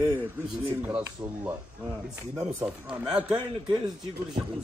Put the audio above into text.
إيه بن سليمان. رسول الله. بن سليمان وصافي. مع كاين تيقول شي.